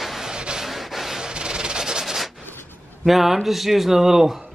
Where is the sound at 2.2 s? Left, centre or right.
Centre.